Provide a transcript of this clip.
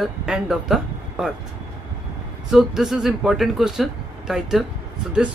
End of the Earth. So this is important question title. So this